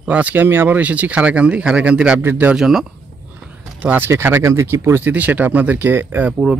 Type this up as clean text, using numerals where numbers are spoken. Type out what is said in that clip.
তো আজকে আমি আবারও এসেছি খারাকান্দির আপডেট দেওয়ার জন্য। তো আজকে খারাকান্দির কি পরিস্থিতি সেটা আপনাদেরকে পুরো